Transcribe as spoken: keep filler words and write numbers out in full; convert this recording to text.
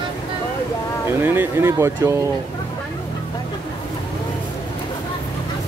Ini ini ini pojok.